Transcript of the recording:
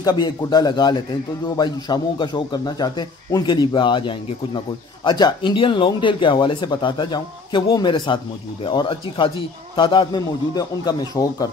का भी एक कुड्डा लगा लेते हैं, तो जो भाई शामों का शौक करना चाहते हैं उनके लिए भी आ जाएंगे कुछ ना कुछ। अच्छा, Indian long tail के हवाले से बताता जाऊं कि वो मेरे साथ मौजूद है और अच्छी खासी तादाद में मौजूद है, उनका मैं शौक करता।